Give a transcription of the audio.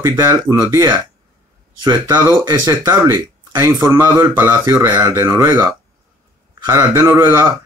Hospital unos días. Su estado es estable, ha informado el Palacio Real de Noruega. Harald de Noruega.